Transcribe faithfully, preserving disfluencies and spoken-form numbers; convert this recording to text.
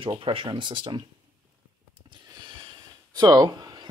Pressure in the system. So.